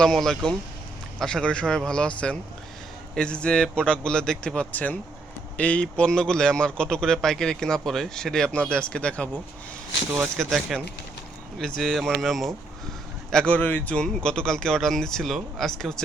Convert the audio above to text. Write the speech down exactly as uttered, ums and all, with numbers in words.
আসসালামু আলাইকুম, আশা করি সবাই ভালো আছেন। এই যে যে প্রোডাক্টগুলো দেখতে পাচ্ছেন, এই পণ্যগুলো আমার কত করে পাইকারি কেনা পড়ে সেটাই আপনাদের আজকে দেখাবো। তো আজকে দেখেন, এই যে আমার মেমো এগারোই জুন গতকালকে অর্ডার নিচ্ছিল, আজকে হচ্ছে।